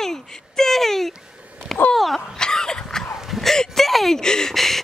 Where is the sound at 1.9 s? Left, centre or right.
Centre.